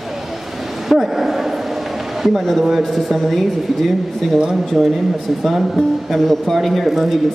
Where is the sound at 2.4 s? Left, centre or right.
Centre.